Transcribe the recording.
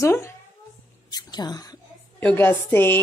Aqui, ó. Eu gastei.